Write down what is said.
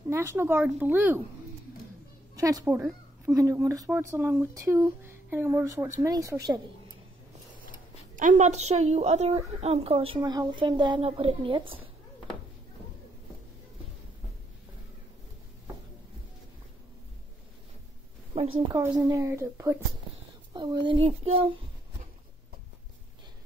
National Guard Blue Transporter from Hendrick Motorsports, along with two Hendrick Motorsports Minis for Chevy. I'm about to show you other cars from my Hall of Fame that I have not put in yet. Bring some cars in there to put where they need to go.